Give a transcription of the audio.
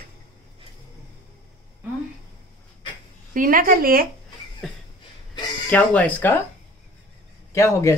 रीना का लिए। क्या हुआ इसका? क्या हो गया?